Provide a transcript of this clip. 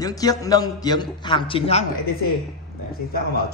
Những chiếc nâng tiếng hàng chính hãng của ETC. Đấy, xin phép mở.